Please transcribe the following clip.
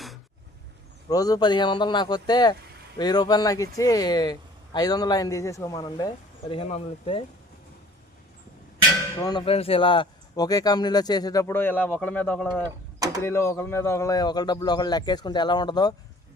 రోజు 1500 నాకు వస్తే 1000 రూపాయలు నాకు ఇచ్చి 500 ఆయన తీసేసుకోమానండి. 1500 ఇస్తే. చూడండి ఫ్రెండ్స్, ఇలా ఒకే కంపెనీలో చేసేటప్పుడు ఇలా ఒకరి మీద ఒకరు పిత్రీలో ఒకరి మీద ఒకరు, ఒకరి డబ్బులు ఒకళ్ళు లెక్కేసుకుంటే ఎలా ఉంటుందో.